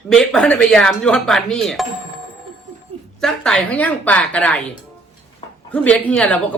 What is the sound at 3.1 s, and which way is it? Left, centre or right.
Speech, centre.